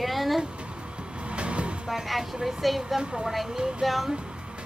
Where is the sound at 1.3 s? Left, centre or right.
Right.